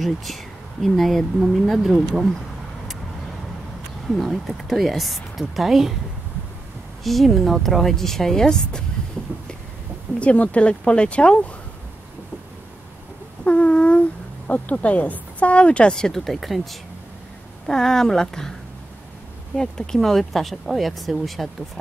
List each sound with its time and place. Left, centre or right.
0.0 s speech: centre
4.1 s speech: centre
7.0 s speech: centre
10.1 s speech: left
13.4 s a sound: centre
14.5 s speech: left; by 16.6 s centre
17.6 s speech: centre
19.5 s speech: centre